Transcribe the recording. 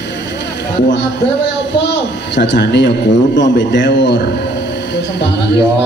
Wah. Kabeh wae apa? Sajane ya kono ambek Dewor. Ya sembarang. Iya.